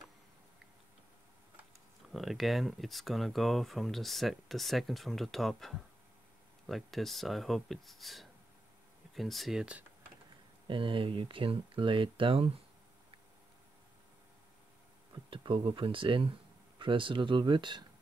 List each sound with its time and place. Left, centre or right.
2.1 s speech: centre
10.7 s speech: right
15.2 s speech: right